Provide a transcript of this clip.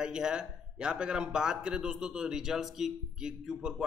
है। यहाँ पे अगर हम बात करें दोस्तों तो रिजल्ट्स की Q4।